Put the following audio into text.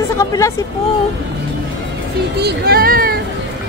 Sa kabila si Po. Si Tiger.